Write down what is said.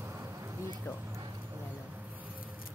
Dito. Ayan o.